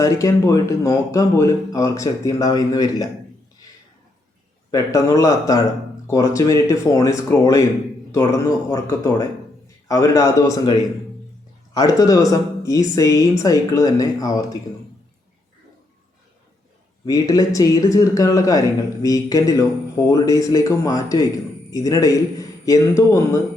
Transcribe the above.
സംസാരിക്കാൻ പോയിട്ട് നോക്കാൻ പോലും അവർക്ക് ശക്തി ഉണ്ടാവുമെന്ന് വരില്ല. പെട്ടെന്നുള്ള അത്താഴം, കുറച്ച് മിനിറ്റ് ഫോണിൽ സ്ക്രോൾ ചെയ്യുന്നു, തുടർന്ന് ഉറക്കത്തോടെ അവരുടെ ആ ദിവസം കഴിയുന്നു. അടുത്ത ദിവസം ഈ സെയിം സൈക്കിള് തന്നെ ആവർത്തിക്കുന്നു. വീട്ടിലെ ചെയ്ത് തീർക്കാനുള്ള കാര്യങ്ങൾ വീക്കെൻഡിലോ ഹോളിഡേയ്സിലേക്കോ മാറ്റി വയ്ക്കുന്നു. ഇതിനിടയിൽ എന്തോ ഒന്ന്.